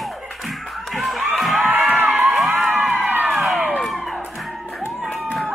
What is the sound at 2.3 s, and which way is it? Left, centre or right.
Crowd, centre.